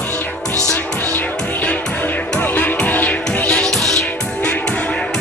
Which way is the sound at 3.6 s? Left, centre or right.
Centre.